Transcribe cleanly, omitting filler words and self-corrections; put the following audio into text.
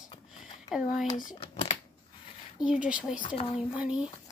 Otherwise, you just wasted all your money.